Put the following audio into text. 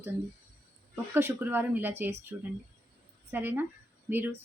ఒక్క శుక్రవారం ఇలా చేసి చూడండి, సరేనా? మీరు.